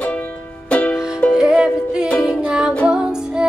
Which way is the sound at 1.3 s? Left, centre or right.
Centre.